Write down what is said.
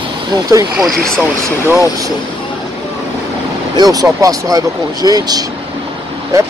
Não tem condição disso não, senhor. Eu só passo raiva com gente. É.